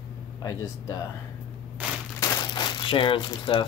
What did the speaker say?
I just sharing some stuff.